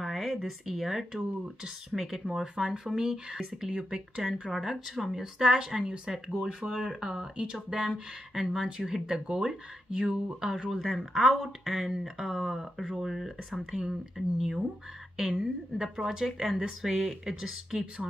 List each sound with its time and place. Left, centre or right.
0.0 s speech: centre
4.2 s speech: centre; by 10.5 s right
11.1 s speech: centre
12.8 s speech: centre
13.1 s speech: centre